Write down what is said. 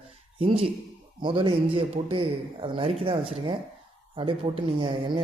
இஞ்சி, முதல்ல இஞ்சியை போட்டு அதை நறுக்கி தான் வச்சுருக்கேன். அப்படியே போட்டு நீங்கள் எண்ணெய்.